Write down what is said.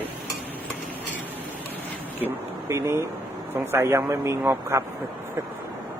ปีนี้สงสัยยังไม่มีงบครับ